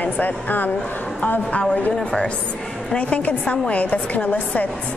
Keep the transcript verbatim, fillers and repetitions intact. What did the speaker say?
It, um, of our universe. And I think in some way this can elicit